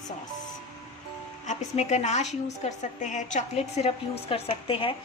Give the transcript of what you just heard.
Sauce. आप इसमें ganache use कर सकते हैं, chocolate syrup use कर सकते हैं।